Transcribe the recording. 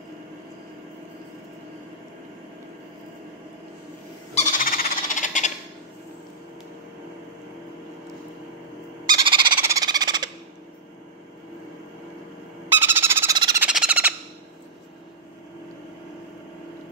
(no speech)